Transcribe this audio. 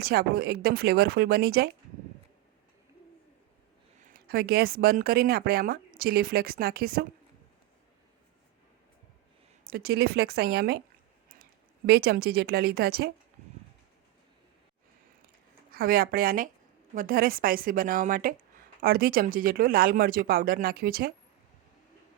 છે આપણું એકદમ ફ્લેવરફુલ બની જાય. હવે ગેસ બંધ કરીને આપણે આમાં ચીલી ફ્લેક્સ નાખીશું. તો ચીલી ફ્લેક્સ અહીંયા મેં 2 ચમચી જેટલા લીધા છે. હવે આપણે આને વધારે સ્પાઇસી બનાવવા માટે અડધી ચમચી જેટલું લાલ મરચું પાવડર નાખ્યું છે.